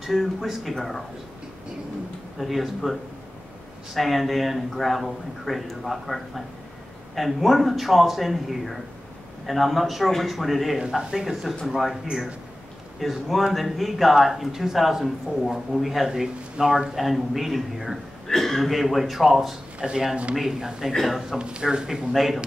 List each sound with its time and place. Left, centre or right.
0.0 s speech: centre
2.3 s speech: centre
10.9 s speech: centre
19.8 s speech: centre
20.3 s speech: centre
21.4 s speech: centre
22.1 s speech: centre